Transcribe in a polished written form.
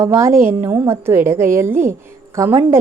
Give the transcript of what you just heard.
ಜಪಮಾಲೆಯನ್ನು ಮತ್ತು ಎಡಗೈಯಲ್ಲಿ ಕಮಂಡಲ.